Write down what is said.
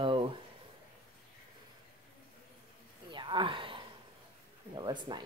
So yeah, that was nice.